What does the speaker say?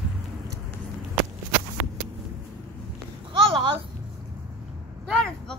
خلاص. تعرف.